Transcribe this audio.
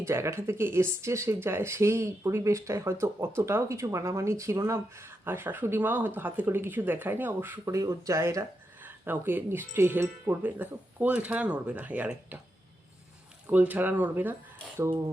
জায়গাটা থেকে এসছে সেই পরিবেশটায় হয়তো অতটাও কিছু মানামানি ছিল না, আর শাশুড়ি মাও হয়তো হাতে করে কিছু দেখায়নি। অবশ্য করে ওর জায়েরা ওকে নিশ্চয়ই হেল্প করবে। দেখো কোল ছাড়া নড়বে না, এই আরেকটা কোল ছাড়া নড়বে না। তো।